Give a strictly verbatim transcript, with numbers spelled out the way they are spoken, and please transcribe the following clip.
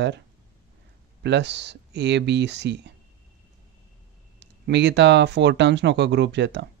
Plus ABC. మిగతా four టర్మ్స్ని ఒక group చేద్దాం.